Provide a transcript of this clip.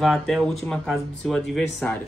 Vá até a última casa do seu adversário.